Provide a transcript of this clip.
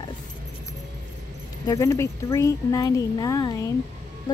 They're going to be $3.99.